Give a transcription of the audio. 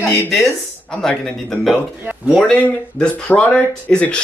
Need this? I'm not going to need the milk. Yeah. Warning, this product is